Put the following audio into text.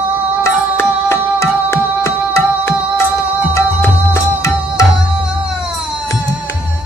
(no speech)